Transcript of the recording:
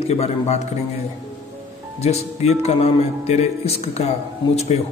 के बारे में बात करेंगे, जिस गीत का नाम है तेरे इश्क का मुझ पे।